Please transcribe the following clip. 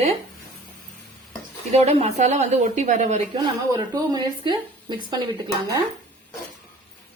இதோட மசாலா வந்து ஒட்டி வர வரைக்கும் நம்ம ஒரு 2 மினிட்ஸ்க்கு மிக்ஸ் பண்ணி விட்டுக்கலாங்க.